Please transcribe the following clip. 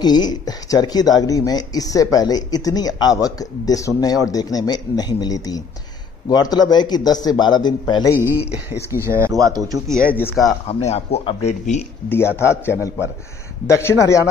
कि चरखी दादरी में इससे पहले इतनी आवक सुनने और देखने में नहीं मिली थी। गौरतलब है कि 10 से 12 दिन पहले ही इसकी शुरुआत हो चुकी है, जिसका हमने आपको अपडेट भी दिया था चैनल पर। दक्षिण हरियाणा।